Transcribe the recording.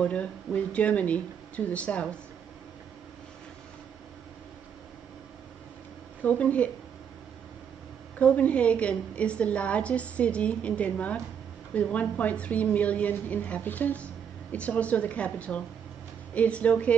Border with Germany to the south. Copenhagen is the largest city in Denmark with 1.3 million inhabitants. It's also the capital. It's located